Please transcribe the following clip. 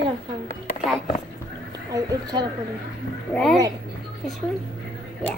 Okay. It's teleporting. Red? Red. This one? Yeah.